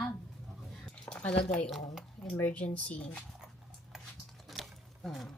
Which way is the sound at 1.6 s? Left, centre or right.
Centre.